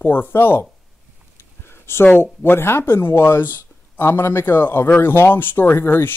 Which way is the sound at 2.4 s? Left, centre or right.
Left.